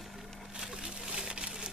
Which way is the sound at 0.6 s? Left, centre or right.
Centre.